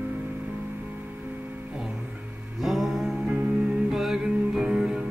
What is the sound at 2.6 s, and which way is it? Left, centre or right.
Music, centre.